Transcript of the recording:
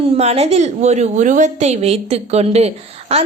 மனதில் ஒரு உருவத்தை வைத்துக்கொண்டு.